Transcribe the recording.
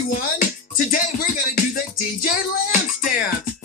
Everyone, today we're going to do the DJ Lance dance.